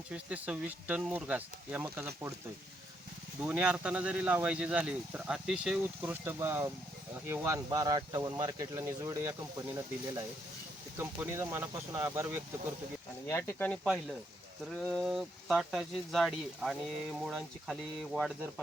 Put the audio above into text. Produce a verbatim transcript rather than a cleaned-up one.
पंचवीस ते सव्वीस टन मुरघास या मकाचा पडतोय. दोन्ही अर्थानं जरी लावायचे झाले तर अतिशय उत्कृष्ट बा हे वाण बारा अठ्ठावन्न मार्केटला निजोडे या कंपनीनं दिलेलं आहे. ते कंपनीचा मनापासून आभार व्यक्त करतो की आणि या ठिकाणी पाहिलं तर अं, ताटाची जाडी आणि मुळांची खाली वाढ जर.